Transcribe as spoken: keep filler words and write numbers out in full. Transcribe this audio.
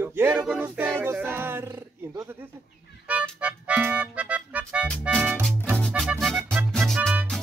Quiero con usted gozar. Y entonces dice.